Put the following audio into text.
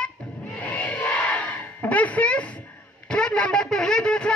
This is troop number 2। ये दूसरा।